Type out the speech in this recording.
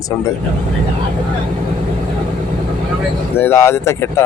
ഉണ്ട്. അതായത് ആദ്യത്തെ കെട്ടാണ്.